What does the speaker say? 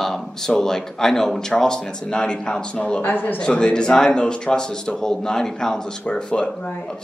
So like I know in Charleston, it's a 90-pound snow load. I was gonna say So they 100, yeah. designed those trusses to hold 90 pounds a square foot of